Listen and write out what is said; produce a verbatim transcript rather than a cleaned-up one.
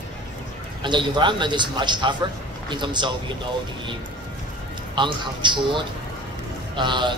And the environment is much tougher in terms of, you know, the uncontrolled uh,